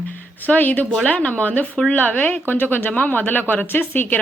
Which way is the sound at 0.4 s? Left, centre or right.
Left.